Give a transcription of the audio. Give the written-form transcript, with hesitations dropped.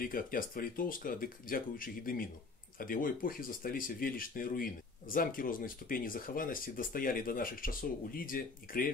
Вялікага Княства Літоўскага, дык дзякуючы Гедыміну. Ад яго эпохі засталіся велічныя руіны. Замкі рознай ступені захаванасці дастаялі да нашых часоў у Лідзе і Крэве.